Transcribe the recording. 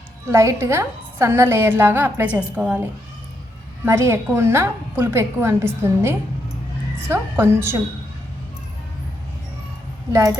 లైట్గా సన్న లేయర్ లాగా అప్లై చేసుకోవాలి. మరీ ఎక్కువ ఉన్న పులుపు ఎక్కువ అనిపిస్తుంది. సో కొంచెం ఇలా అయితే.